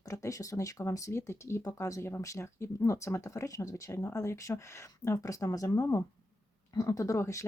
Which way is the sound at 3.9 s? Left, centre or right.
Left.